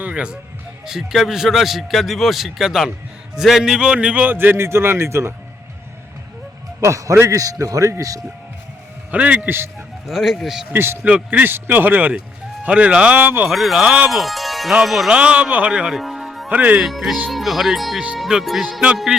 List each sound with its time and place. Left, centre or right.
0.0 s a man's voice: centre; by 5.3 s right
6.7 s a man's voice: right
9.1 s a man's voice: right
10.1 s speech: centre
10.7 s a man's voice: right
11.0 s a man's voice: centre
13.5 s speech: centre
15.1 s speech: centre
16.5 s a man's voice: right
16.8 s speech: centre